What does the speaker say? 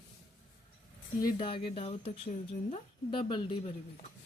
ಇಲ್ಲಿ ಡಾಗೆ ಡಾವತ್ತಕ್ಷರ ಇರೋದ್ರಿಂದ double D ಬರಿಬೇಕು.